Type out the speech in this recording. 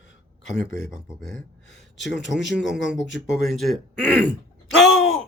감염병 예방법에. 지금 정신건강복지법에 이제.